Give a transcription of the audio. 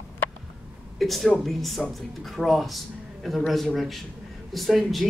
It still means something, the cross and the resurrection. The same Jesus.